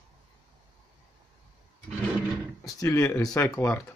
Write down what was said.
В стиле Recycle Art.